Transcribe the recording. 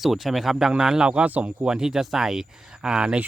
สุดใช่ไหมครับ ดังนั้นเราก็สมควรที่จะใส่ ใน